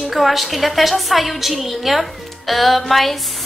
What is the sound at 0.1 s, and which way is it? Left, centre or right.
A woman's voice, centre.